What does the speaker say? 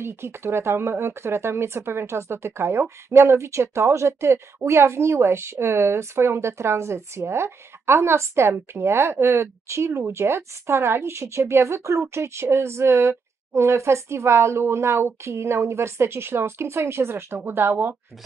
Pliki, które tam mnie co pewien czas dotykają. Mianowicie to, że ty ujawniłeś swoją detranzycję, a następnie ci ludzie starali się ciebie wykluczyć z festiwalu nauki na Uniwersytecie Śląskim, co im się zresztą udało.